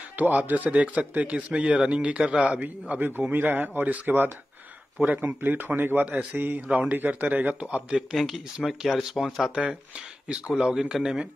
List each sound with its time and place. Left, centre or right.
0.1 s a man's voice: right
3.2 s speech: right
6.7 s a man's voice: right
7.9 s speech: centre
9.6 s speech: centre